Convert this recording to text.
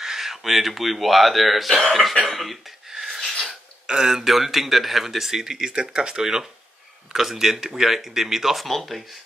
We need to buy water, something for eat. And the only thing that have in the city is that castle, you know? Because in the end we are in the middle of mountains.